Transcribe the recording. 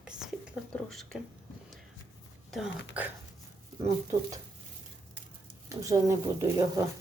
Світло трошки. Так, ну тут вже не буду його.